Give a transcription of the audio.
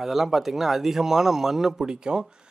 அதெல்லாம் பார்த்திங்கன்னா அதிகமான மண் பிடிக்கும்.